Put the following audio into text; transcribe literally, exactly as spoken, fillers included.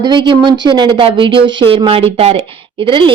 ಮದುವೆಗೆ ಮುಂಚೆ ನಡೆದ ವಿಡಿಯೋ ಶೇರ್ ಮಾಡಿದ್ದಾರೆ. ಇದರಲ್ಲಿ.